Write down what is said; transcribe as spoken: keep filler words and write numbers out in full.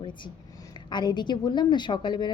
করেছি। আর এদিকে বললাম না সকালবেলা।